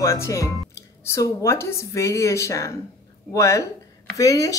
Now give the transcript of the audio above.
Watching. So what is variation? Well, variation